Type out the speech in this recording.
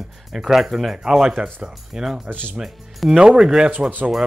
and crack their neck. I like that stuff, you know? That's just me. No regrets whatsoever.